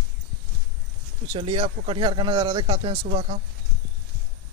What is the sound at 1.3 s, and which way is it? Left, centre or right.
Speech, centre.